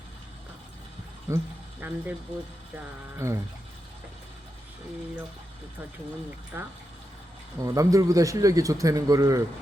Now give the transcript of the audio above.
응? 남들보다 네. 실력이 더 좋으니까. 남들보다 실력이 좋다는 거를.